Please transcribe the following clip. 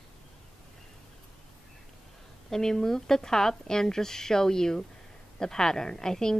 Let me move the cup and just show you the pattern. I think